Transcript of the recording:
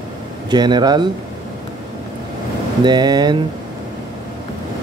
General. Then,